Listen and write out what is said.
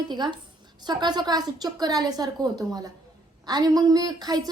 माहिती का, सकाळ सकाळ असं चक्कर आल्यासारखं होतं मला आणि मग मी खायचं.